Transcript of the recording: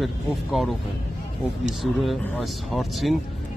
Ով կարող է, ով ի զոր է այս հարցին։